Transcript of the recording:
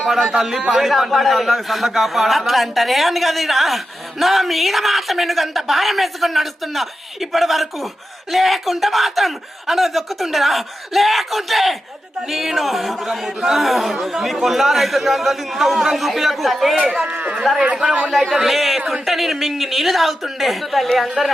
కాపాడాలి తల్లి, పాడి పంటను చల్లగా కాపాడాలి. అట్లా అంటారే అని కదరా, నా మీద మాత్రం ఎందుకంత భారం వేసుకొని నడుస్తున్నా ఇప్పటి వరకు. లేకుంటే మాత్రం అన్న దొక్కుతుండరా, లేకుంటే నేను నీ కొల్లారైతే కానీ తల్లి, ఇంత ఉగ్రం చూపియకు. లేకుంటే నేను మింగి నీళ్ళు తాగుతుండే. తల్లి అందరిని.